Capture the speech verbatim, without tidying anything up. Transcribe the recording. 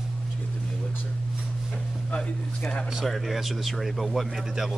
Did you get the elixir? Uh, it- it's gonna happen now. Sorry if you answered this already, but what made the devil